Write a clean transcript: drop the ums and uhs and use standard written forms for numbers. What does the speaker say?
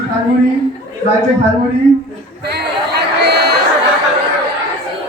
ঝালমুড়ি লাগবে, ঝালমুড়ি।